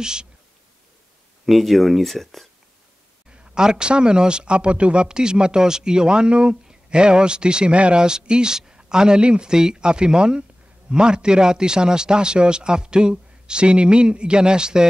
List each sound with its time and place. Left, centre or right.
0.0 s speech: centre
1.4 s speech: centre
3.3 s speech: right